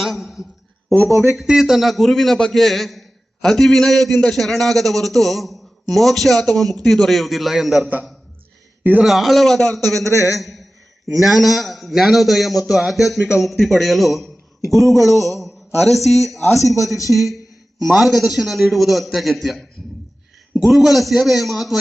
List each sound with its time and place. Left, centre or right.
0.0 s speech: centre
1.5 s a man's voice: centre
8.8 s a man's voice: right
9.0 s a man's voice: centre
10.1 s a man's voice: left
10.4 s a man's voice: centre